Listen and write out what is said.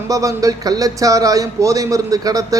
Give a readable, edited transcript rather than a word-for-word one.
சம்பவங்கள், கள்ளச்சாராயம், போதை மருந்து கடத்தல்.